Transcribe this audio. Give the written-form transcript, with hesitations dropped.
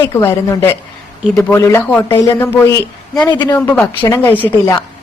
വരുന്നുണ്ട്. ഇതുപോലുള്ള ഹോട്ടലിലൊന്നും പോയി ഞാൻ ഇതിനു മുമ്പ് ഭക്ഷണം കഴിച്ചിട്ടില്ല.